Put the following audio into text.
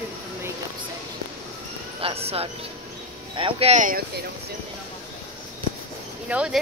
The makeup section. That sucked. Okay, don't zoom in on my face. You know this.